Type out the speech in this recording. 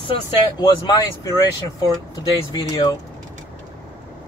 Sunset was my inspiration for today's video.